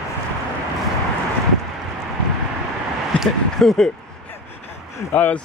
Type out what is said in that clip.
I was